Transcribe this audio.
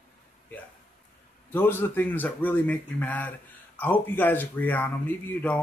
Yeah. Those are the things that really make me mad. I hope you guys agree on them. Maybe you don't.